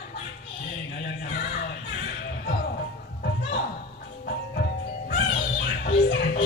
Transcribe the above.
Cing hayang nyaho euy.